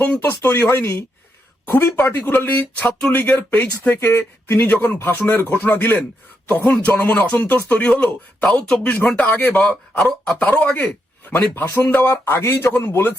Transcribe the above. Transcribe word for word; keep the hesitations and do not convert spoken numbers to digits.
অসন্তোষ তৈরি হয়নি। খুবই পার্টিকুলারলি ছাত্রলীগের পেজ থেকে তিনি যখন ভাষণের ঘোষণা দিলেন, তখন জনমনে অসন্তোষ তৈরি হলো, তাও চব্বিশ ঘন্টা আগে বা আরো তারও আগে, মানে ভাষণ দেওয়ার আগেই যখন বলেছে।